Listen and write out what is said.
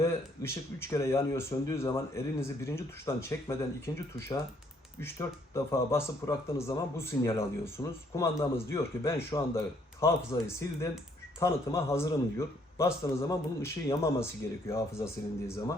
Ve ışık 3 kere yanıyor söndüğü zaman elinizi birinci tuştan çekmeden ikinci tuşa 3-4 defa basıp bıraktığınız zaman bu sinyal alıyorsunuz. Kumandamız diyor ki ben şu anda hafızayı sildim, tanıtıma hazırım diyor. Bastığınız zaman bunun ışığı yanmaması gerekiyor hafıza silindiği zaman.